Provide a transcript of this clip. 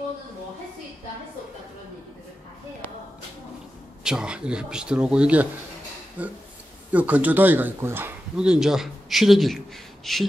뭐 할 수 있다, 할 수 없다 그런 얘기들을 다 해요. 자, 이렇게 햇빛이 들어오고 여기에 여기 건조다이가 있고요. 여기 이제 시래기.